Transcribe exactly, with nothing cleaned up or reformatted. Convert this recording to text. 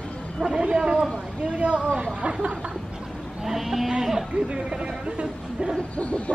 重量オーバー、重量オーバー。